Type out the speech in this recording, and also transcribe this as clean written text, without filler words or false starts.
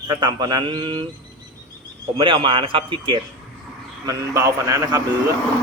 ถ้าต่ำกว่านั้น ผมไม่ได้เอามานะครับ ที่เกต มันเบากว่านั้นนะครับ หรือ